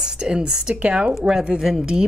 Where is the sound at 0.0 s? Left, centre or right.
Centre.